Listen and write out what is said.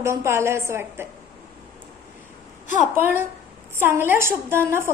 Lockdown पाळलाय असं वाटतंय. हां, पण चांगल्या शब्दांना.